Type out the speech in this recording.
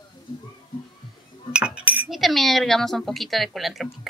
Y también agregamos un poquito de culantro picado.